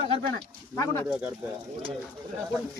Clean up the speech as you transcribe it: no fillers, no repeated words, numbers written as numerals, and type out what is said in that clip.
300 ரூபா கருப்பு.